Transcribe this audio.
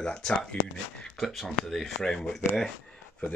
That tap unit clips onto the framework there for